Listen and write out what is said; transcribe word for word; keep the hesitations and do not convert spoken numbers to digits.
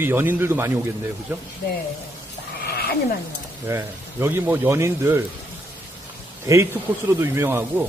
연인들도 많이 오겠네요, 그죠? 네, 많이 많이 와요. 네, 여기 뭐 연인들 데이트 코스로도 유명하고.